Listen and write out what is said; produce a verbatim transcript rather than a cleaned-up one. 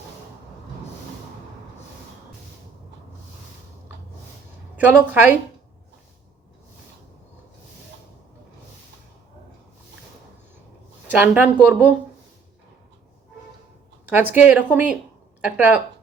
চলো খাই, চান টান করবো। আজকে এরকমই একটা।